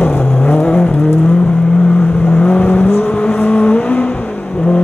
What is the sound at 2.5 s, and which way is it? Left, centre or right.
Vehicle, left.